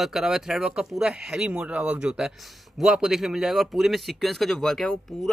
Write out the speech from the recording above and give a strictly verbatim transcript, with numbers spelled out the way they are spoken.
करा हुआ है, थ्रेड वर्क का पूरा हैवी मोटा वर्क जो होता है वो आपको देखने को मिल जाएगा। और पूरे में सीक्वेंस का जो वर्क है वो पूरा।